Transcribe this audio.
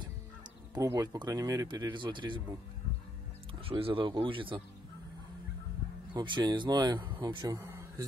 Пробовать, по крайней мере, перерезать резьбу. Что из этого получится, вообще не знаю. В общем,